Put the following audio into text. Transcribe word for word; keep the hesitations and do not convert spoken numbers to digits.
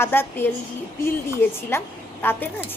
সাদা তেল দিয়ে তিল দিয়েছিলাম, তাতে না।